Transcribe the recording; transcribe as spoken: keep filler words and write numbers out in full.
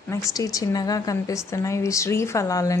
Next ఈ చిన్నగా కనిపిస్తున్న ఇవి శ్రీఫలాలు.